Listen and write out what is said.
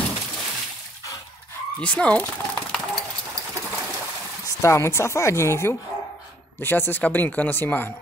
Isso não. Está muito safadinho, viu? Deixar vocês ficar brincando assim, mano.